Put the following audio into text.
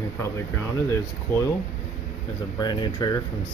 Probably grounded. There's coil. There's a brand new trigger from